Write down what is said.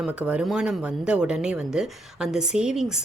நமக்கு வருமானம் வந்த உடனே வந்து அந்த சேவிங்ஸ்.